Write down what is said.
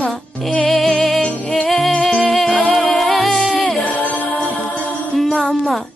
Mama.